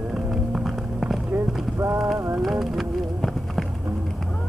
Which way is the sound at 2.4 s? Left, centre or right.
Centre.